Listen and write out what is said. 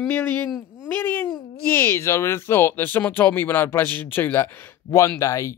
Million, million years I would have thought that someone told me when I had PlayStation 2 that one day